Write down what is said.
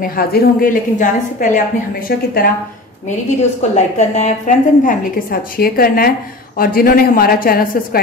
में हाजिर होंगे। लेकिन जाने से पहले आपने हमेशा की तरह मेरी वीडियोस को लाइक करना है, friends and family के साथ शेयर करना है और जिन्होंने हमारा चैनल सब्सक्राइब।